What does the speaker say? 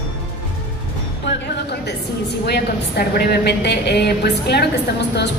Sí, voy a contestar brevemente. Pues claro que estamos todos